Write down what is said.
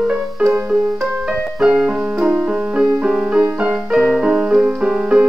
(no speech)